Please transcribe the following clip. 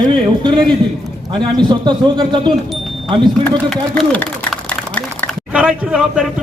Highway उकरण्यात येतील आणि आम्ही स्वतः स्वखर्चातून आम्ही स्पीड ब्रेकर तयार करू आणि करायची जबाबदारी.